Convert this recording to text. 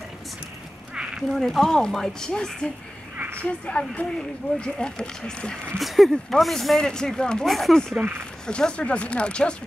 You know what? Oh, my Chester. Chester, I'm going to reward your effort, Chester. Mommy's made it to Black's. Look at him. Or Chester doesn't know. Chester.